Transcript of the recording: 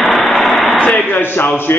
这个小学。